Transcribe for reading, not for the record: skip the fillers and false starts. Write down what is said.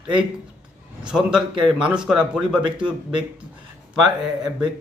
এই সন্তানকে মানুষ করা, পরিবার, ব্যক্তি।